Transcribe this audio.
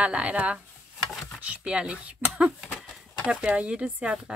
Leider spärlich. Ich habe ja jedes Jahr